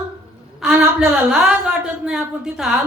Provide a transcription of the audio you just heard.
आणि आपल्याला लाज वाटत नाही आपण तिथं आलो.